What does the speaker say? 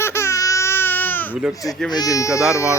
Vlog çekemediğim kadar var.